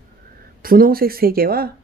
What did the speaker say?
분홍색 3개와